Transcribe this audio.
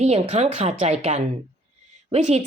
ที่ยังค้างคาใจกัน วิธี